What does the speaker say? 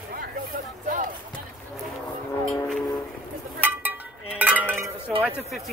And so I took 15.